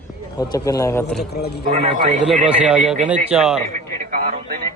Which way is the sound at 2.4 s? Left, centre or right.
Centre.